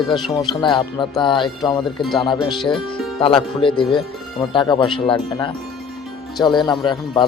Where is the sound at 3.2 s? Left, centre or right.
Centre.